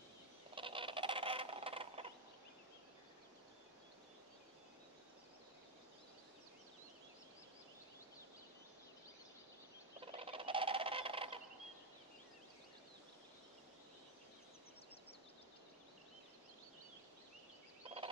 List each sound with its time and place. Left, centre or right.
0.6 s a sound: centre
9.9 s fowl: centre
17.8 s gobble: centre